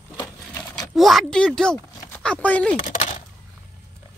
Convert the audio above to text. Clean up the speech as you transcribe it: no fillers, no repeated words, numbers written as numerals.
Wadidaw, apa ini?